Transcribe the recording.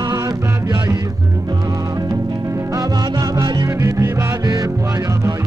Zambia isuma. Abana ba Unity balefwaya.